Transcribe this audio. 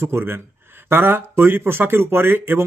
করবেন। তারা তৈরি পোশাকের উপরে এবং